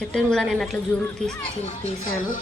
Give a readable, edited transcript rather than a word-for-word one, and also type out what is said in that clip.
చెట్టుని కూడా నేను అట్లా జూమ్ తీసాను.